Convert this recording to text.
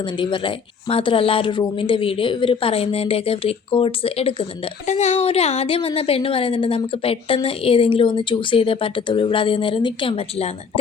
ഇവരുടെ മാത്രമല്ല ആ ഒരു റൂമിന്റെ വീഡിയോ ഇവർ പറയുന്നതിന്റെയൊക്കെ റെക്കോർഡ്സ് എടുക്കുന്നുണ്ട്. പെട്ടെന്ന് ആ ഒരു ആദ്യം വന്ന പെണ്ണ് പറയുന്നുണ്ട്, നമുക്ക് പെട്ടെന്ന് ഏതെങ്കിലും ഒന്ന് ചൂസ് ചെയ്തേ പറ്റത്തുള്ളൂ, ഇവിടെ അധികം നേരം നിൽക്കാൻ പറ്റില്ല എന്ന്.